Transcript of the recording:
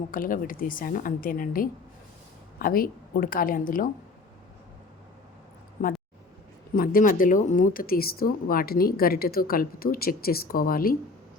ముక్కలుగా విడదీశాను, అంతేనండి. అవి ఉడకాలి అందులో. మధ్య మధ్యలో మూత తీస్తూ వాటిని గరిటెతో కలుపుతూ చెక్ చేసుకోవాలి.